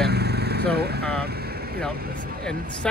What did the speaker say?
So, you know, and